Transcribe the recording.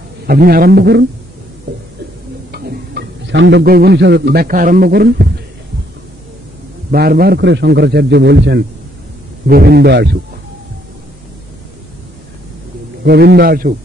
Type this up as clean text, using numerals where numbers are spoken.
আপনি আরম্ভ করুন, ছান্দোগ্য উপনিষদ ব্যাখ্যা আরম্ভ করুন। বারবার করে শঙ্করাচার্য বলছেন গোবিন্দ আসুক, গোবিন্দ আসুক।